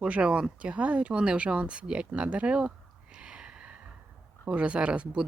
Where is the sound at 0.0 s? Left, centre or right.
Centre.